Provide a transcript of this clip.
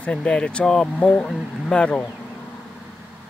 And that it's all molten metal.